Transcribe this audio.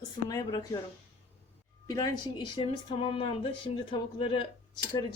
Isınmaya bırakıyorum. Blanching işlemimiz tamamlandı. Şimdi tavukları çıkaracağım.